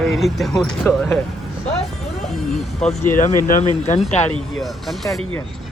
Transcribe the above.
એવી રીતે હું તો પબજી રમીને રમીને કંટાળી ગયો, કંટાળી ગયો ને.